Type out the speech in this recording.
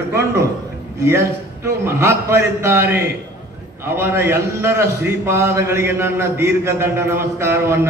ಕೊಂಡು ಎಷ್ಟು ಮಹಾತ್ಮರಿದ್ದಾರೆ ಅವರ ಎಲ್ಲರ ಶ್ರೀಪಾದಗಳಿಗೆ ನನ್ನ ದೀರ್ಘದಂಡ ನಮಸ್ಕಾರವನ್ನು.